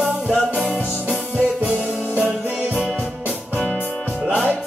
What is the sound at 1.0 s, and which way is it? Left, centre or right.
Music, centre.